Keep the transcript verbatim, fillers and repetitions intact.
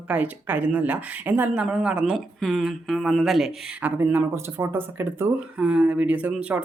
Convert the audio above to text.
കാര്യമൊന്നുമല്ല. എന്നാലും നമ്മൾ നടന്നു വന്നതല്ലേ. അപ്പോൾ പിന്നെ നമ്മൾ കുറച്ച് ഫോട്ടോസൊക്കെ എടുത്തു, വീഡിയോസും ഷോർട്സ്.